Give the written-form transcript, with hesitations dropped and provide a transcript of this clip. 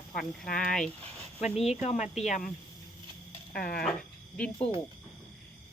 ผ่อนคลาย วันนี้ก็มาเตรียม ดินปลูก